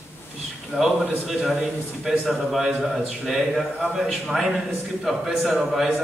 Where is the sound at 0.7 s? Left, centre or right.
Right.